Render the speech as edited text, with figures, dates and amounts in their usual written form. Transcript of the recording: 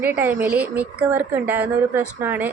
ടൈമിൽ മിക്കവർക്കും ഉണ്ടാകുന്ന ഒരു പ്രശ്നമാണ്.